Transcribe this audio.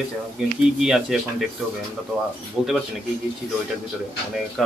কি কি আছে এখন দেখতে হবে, আমরা তো বলতে পারছি না কি কি ছিল এটার ভিতরে, অনেক।